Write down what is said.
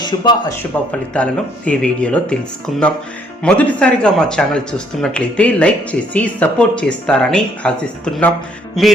శుభ అశుభ ఫలితాలను ఈ వీడియోలో తెలుసుకుందాం. మొదటిసారిగా మా ఛానల్ చూస్తున్నట్లయితే లైక్ చేసి సపోర్ట్ చేస్తారని ఆశిస్తున్నాం. మీ